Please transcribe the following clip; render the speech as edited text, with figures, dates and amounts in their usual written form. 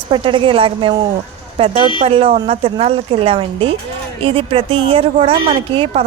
అన్ఎక్స్పెక్టెడ్గా ఇలాగ మేము పెద్దఅవుటపల్లిలో ఉన్న తిరునాళ్ళకి వెళ్ళామండి. ఇది ప్రతి ఇయర్ కూడా మనకి.